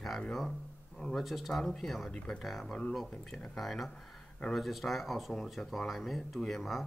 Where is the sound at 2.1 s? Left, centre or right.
Centre.